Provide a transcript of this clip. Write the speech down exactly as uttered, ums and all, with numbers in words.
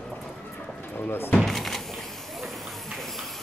Sağ olasın.